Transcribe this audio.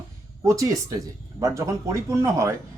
কচি স্টেজে, বাট যখন পরিপূর্ণ হয়।